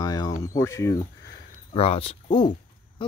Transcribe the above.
My horseshoe rods. Ooh,